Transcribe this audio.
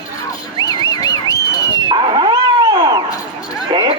ఆహా!